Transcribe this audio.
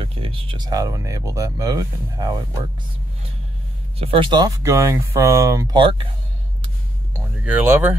Showcase just how to enable that mode and how it works. So first off, going from park on your gearlever,